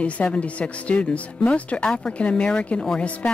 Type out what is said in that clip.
76 students, most are African American or Hispanic.